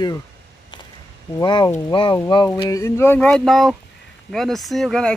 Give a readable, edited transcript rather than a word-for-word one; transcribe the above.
Wow, wow, wow, we're enjoying right now. Gonna see, gonna.